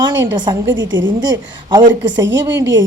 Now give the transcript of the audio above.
என்ற சங்கதி தெரிந்து அவருக்கு செய்ய வேண்டிய.